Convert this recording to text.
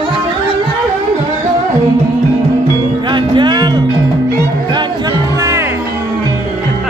Ganjel. Ganjel.